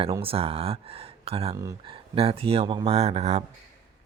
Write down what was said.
องศากำลังน่าเที่ยวมากๆนะครับ